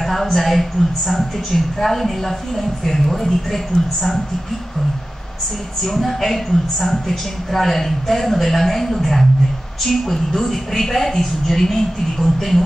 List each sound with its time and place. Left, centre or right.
0.0 s a woman's voice: centre
5.9 s a woman's voice: centre